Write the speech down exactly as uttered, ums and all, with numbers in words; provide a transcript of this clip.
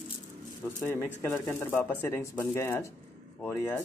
दोस्तों ये mix colour के अंदर वापस से रिंग्स बन गए हैं आज, और ये आज।